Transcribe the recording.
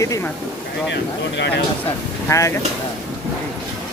किती माल? दोन गाड्या. हा का?